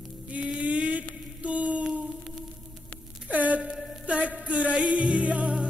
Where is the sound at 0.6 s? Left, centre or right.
Right.